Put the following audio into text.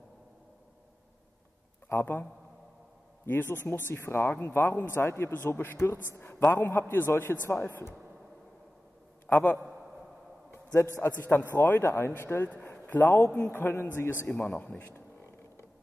Aber Jesus muss sie fragen, warum seid ihr so bestürzt? Warum habt ihr solche Zweifel? Aber selbst als sich dann Freude einstellt, glauben können sie es immer noch nicht.